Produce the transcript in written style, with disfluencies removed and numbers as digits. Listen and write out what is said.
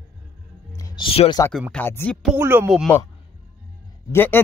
Sèl sa ke m ka di pou le moman, gen.